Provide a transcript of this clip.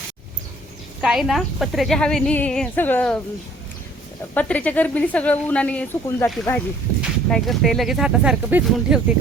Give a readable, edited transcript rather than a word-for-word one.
काय ना, पत्र्याच्या हवेने सगळं, पत्र्याच्या गरमीने सगळं उन्हाने सुकून जाते भाजी. काय करते, लगेच हातासारखं भिजवून ठेवते.